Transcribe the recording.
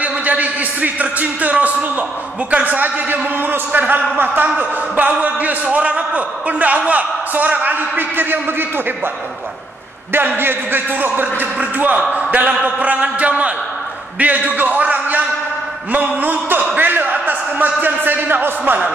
Dia menjadi isteri tercinta Rasulullah. Bukan sahaja dia menguruskan hal rumah tangga, bahawa dia seorang apa? Pendakwah, seorang ahli fikir yang begitu hebat, tuan-tuan. Dan dia juga turut berjuang dalam peperangan Jamal. Dia juga orang yang menuntut bela atas kematian Sayyidina Osman.